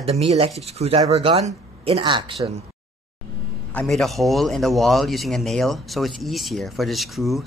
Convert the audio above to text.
The Meelectric screwdriver gun in action. I made a hole in the wall using a nail so it's easier for the screw